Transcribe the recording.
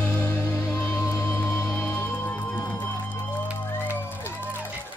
(no speech)